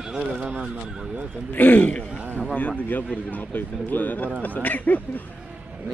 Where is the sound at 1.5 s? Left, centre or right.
Left.